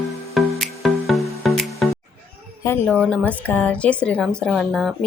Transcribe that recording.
Hello, नमस्कार, जय श्रीराम सर्वांना. मी.